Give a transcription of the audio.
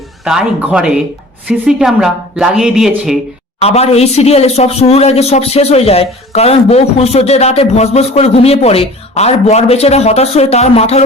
তাই ঘরে CC camera লাগিয়ে দিয়েছে। আবার এই সিরিয়ালে সব শুরুর আগে সব শেষ হয়ে যায়, কারণ বউ ফুলশয্যার রাতে ভসভস করে ঘুমিয়ে পড়ে আর বর বেচারা হতাশ হয়ে তার মাথার।